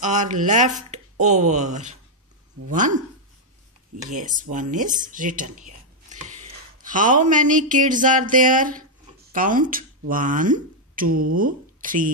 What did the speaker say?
Are left over? 1. Yes, 1 is written here. How many kids are there? Count 1, 2, 3.